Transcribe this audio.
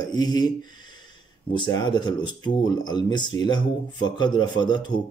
مساعدة الأسطول المصري له، فقد رفضته.